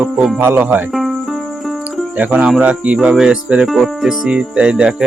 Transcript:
খুব ভালো হয়। এখন আমরা কিভাবে স্প্রে করতেছি তাই দেখেন।